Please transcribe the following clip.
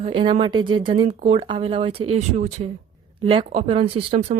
એના માટે જે જનીન કોડ આવેલા હોય છે એ શું છે? Lake ઓપેરોન system.